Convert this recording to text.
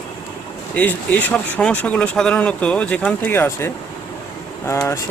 এই সব সমস্যাগুলো সাধারণত যেখান থেকে আসে।